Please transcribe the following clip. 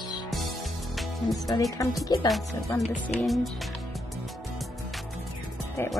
And slowly come together. So one this end, that one.